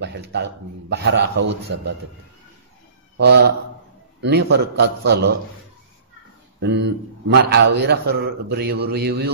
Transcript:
ባሕር አኸውት ሰበትት። ኒኹር ቀጸሎ መርዓዊረኽር ብሪብሪዊው።